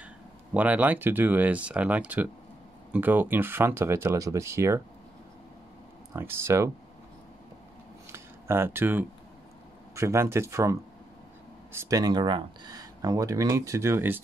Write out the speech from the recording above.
What I like to do is I like to go in front of it a little bit here, like so, to prevent it from spinning around. And what we need to do is